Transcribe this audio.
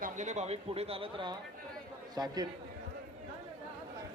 थांबलेले भाविक पुढे चालत राहा. साकेत.